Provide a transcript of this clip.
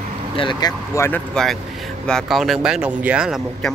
Đây là cát walnut vàng và con đang bán đồng giá là 100.